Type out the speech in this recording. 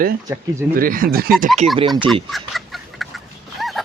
चक्की जुनी. जुनी चक्की प्रेमची.